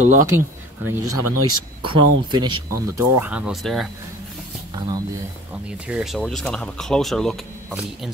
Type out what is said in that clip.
Locking, and then you just have a nice chrome finish on the door handles there and on the interior. So we're just going to have a closer look on the inside.